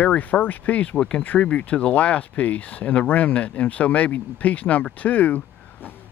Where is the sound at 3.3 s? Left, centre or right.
Left.